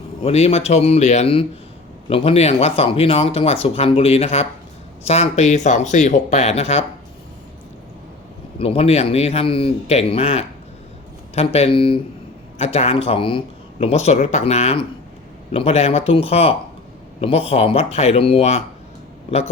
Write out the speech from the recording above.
วันนี้มาชมเหรียญ หลวงพ่อเนียงวัดสองพี่น้องจังหวัดสุพรรณบุรีนะครับ สร้างปี 2468 นะครับ หลวงพ่อเนียงนี่ท่านเก่งมาก ท่านเป็น อาจารย์ของหลวงพ่อสดวัดปากน้ำ หลวงพ่อแดงวัดทุ่งคอก หลวงพ่อขอมวัดไผ่ดงงัว แล้ว